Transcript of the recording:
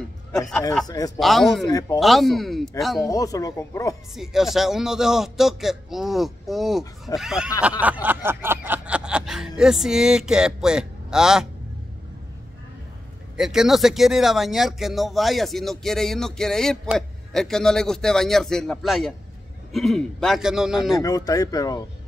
Es esponjoso, esponjoso, esponjoso lo compró. Sí, o sea, uno de esos toques. Sí, que pues. Ah. El que no se quiere ir a bañar, que no vaya. Si no quiere ir, no quiere ir, pues. El que no le guste bañarse en la playa. Va que no, no, no. A mí me gusta ir, pero.